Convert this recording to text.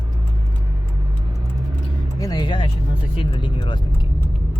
І наїжджаючи на суцільну лінію розмітки.